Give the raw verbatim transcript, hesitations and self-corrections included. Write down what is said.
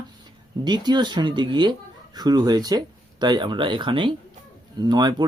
দ্বিতীয় শ্রেণীতে গিয়ে শুরু হয়েছে, তাই আমরা এখানেই নয়।